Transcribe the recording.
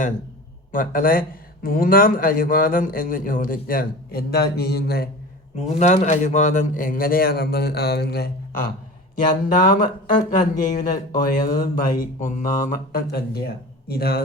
മക്കളെ, മൂന്നാം അനുപാതം എന്ന് ചോദിച്ചാൽ എന്താ ചെയ്യുന്നത്? മൂന്നാം അനുപാതം എങ്ങനെയാണ് നമ്മൾ കാണുന്നത്? രണ്ടാമത്തെ സംഖ്യയുടെ സ്ക്വയർ ബൈ ഒന്നാമത്തെ സംഖ്യ. ഇതാണ്.